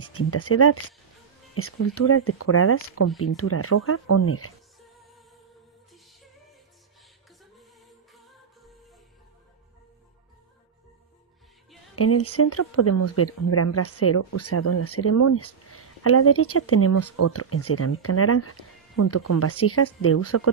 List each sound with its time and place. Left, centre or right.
0.1 s speech: left
8.1 s music: centre
11.9 s speech: left